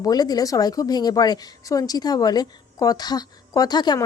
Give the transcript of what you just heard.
বলে দিলে সবাই খুব ভেঙে পড়ে। সঞ্চিতা বলে, কথা কথা কেমন?